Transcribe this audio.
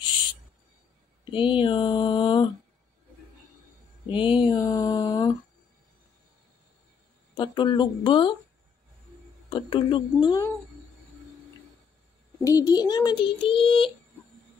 Shh. Leo. Leo. Patulog ba? Patulog na. Didi na, madidi.